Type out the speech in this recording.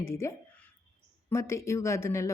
ಮತ್ತು ಇವಾಗ ಅದನ್ನೆಲ್ಲ.